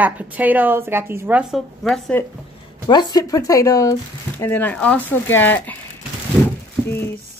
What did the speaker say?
Got potatoes. I got these russet potatoes. And then I also got these.